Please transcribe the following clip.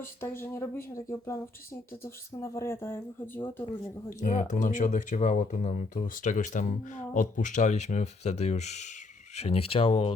Się tak, że nie robiliśmy takiego planu wcześniej, to wszystko na wariata jak wychodziło, to różnie wychodziło. Nie, tu nam się odechciewało, tu z czegoś tam odpuszczaliśmy, wtedy już się nie chciało.